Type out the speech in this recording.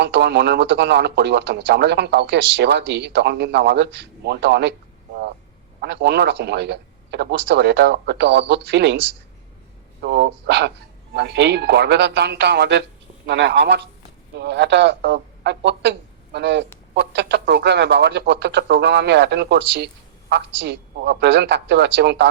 তোমার মনের মধ্যে কোনো অনেক পরিবর্তন হচ্ছে। আমরা যখন কাউকে সেবা দিই তখন কিন্তু আমাদের মনটা অনেক অনেক অন্যরকম হয়ে যায়, সেটা বুঝতে পারি, এটা একটা অদ্ভুত ফিলিংস। তো মানে এই গড়বেতার দানটা আমাদের মানে আমার একটা প্রত্যেক মানে প্রত্যেকটা প্রোগ্রামে বাবার যে প্রত্যেকটা প্রোগ্রাম আমি অ্যাটেন্ড করছি, থাকছি, প্রেজেন্ট থাকতে পারছি এবং তার।